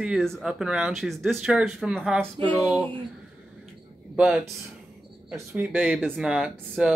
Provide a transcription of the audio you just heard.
Is up and around. She's discharged from the hospital, Yay. But our sweet babe is not. So.